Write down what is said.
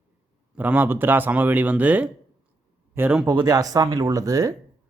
பிரம்மபுத்திரா சமவெளி வந்து பெரும் பகுதி அஸ்ஸாமில் உள்ளது.